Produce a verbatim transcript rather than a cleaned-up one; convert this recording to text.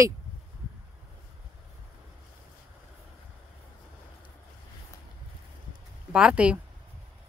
Barty.